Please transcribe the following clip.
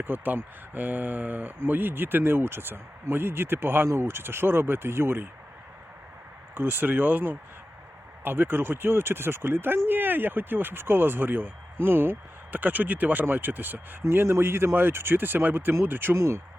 Там, мої діти не учаться, мої діти погано учаться. Що робити, Юрій? Кажу, серйозно? А ви, кажу, хотіли вчитися в школі? Та ні, я хотіла, щоб школа згоріла. Ну, так а що діти ваші мають вчитися? Ні, не мої діти мають вчитися, мають бути мудрі. Чому?